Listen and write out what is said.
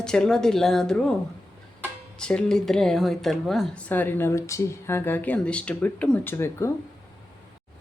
ಚೆಲ್ಲೋದಿಲ್ಲ, ಆದರೂ ಚೆಲ್ಲಿದರೆ ಹೋಯ್ತಲ್ವ ಸಾರಿನ ರುಚಿ. ಹಾಗಾಗಿ ಒಂದಿಷ್ಟು ಬಿಟ್ಟು ಮುಚ್ಚಬೇಕು.